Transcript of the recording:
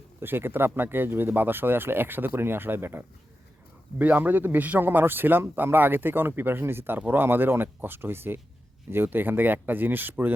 তো সেক্ষেত্রে আপনাকে যদি বাজার সদাই আসলে একসাথে করে নিয়ে আসাটাই বেটার। আমরা যেহেতু বেশি সংখ্যক মানুষ ছিলাম, তো আমরা আগে থেকে অনেক প্রিপারেশন নিয়েছি, তারপরেও আমাদের অনেক কষ্ট হয়েছে, যেহেতু এখান থেকে একটা জিনিস প্রয়োজন।